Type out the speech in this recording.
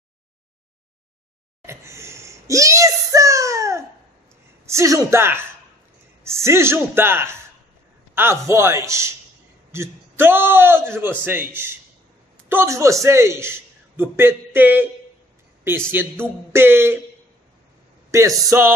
Isso! Se juntar a voz de todos vocês do PT, PCdoB, PSOL,